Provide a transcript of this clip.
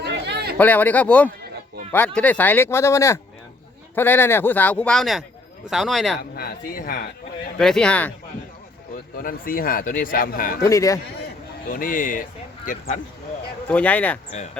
พอแล้วสวัสดีครับผม ครับผม วัดจะได้สายเล็กมาตัวเนี่ย เท่าไหร่แล้วเนี่ยผู้สาวผู้บ่าวเนี่ยผู้สาวน้อยเนี่ย 35 45 ตัวไหน45 ตัวนั้น45ตัวนี้35 ตัวนี้เดียว ตัวนี้7,000 ตัวใหญ่เนี่ย เออ